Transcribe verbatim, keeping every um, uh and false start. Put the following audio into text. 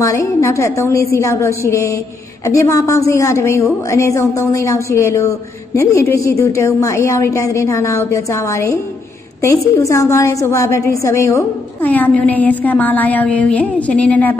မှာလည်း နောက်ထပ်သုံးလေးစီးလောက်တော့ရှိတယ်။ အပြင်မှာပေါက်ဈေးက တပိန်းကို အနည်းဆုံးသုံးသိန်းလောက်ရှိတယ်လို့ မျက်မြင်တွေ့ရှိသူတအုပ်မှ ဧရာဝတီတိုင်းသတင်းဌာနကိုပြောကြားပါတယ်။ သိန်းစီယူဆောင်သွားတဲ့ ဆိုပါဘက်ထရီစက်ဘီးကို ဆိုင်ရာမြို့နယ်ရဲစခန်းမှာလာရောက်ရွေးယူရဲ့ ယနေ့နနက်